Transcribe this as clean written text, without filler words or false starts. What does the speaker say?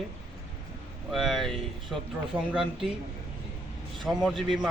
এই চৈত্র সংক্রান্তি শ্রমজীবী।